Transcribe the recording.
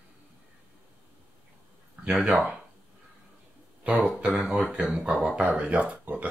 Ja toivottelen oikein mukavaa päivän jatkoa.